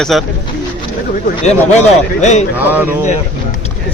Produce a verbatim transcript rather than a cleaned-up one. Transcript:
Sir. ಏ mobile. ನಾನು.